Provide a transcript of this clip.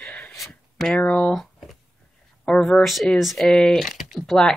Marill. Our reverse is a black.